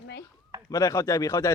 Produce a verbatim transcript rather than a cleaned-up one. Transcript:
ไม่ได้เข้าใจผิดเข้าใจ